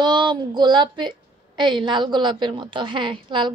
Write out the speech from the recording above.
গোলাপে, এই লাল গোলাপের মতো, হ্যাঁ লাল।